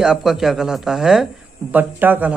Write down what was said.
आपका क्या कहलाता है? बट्टा कहलाता।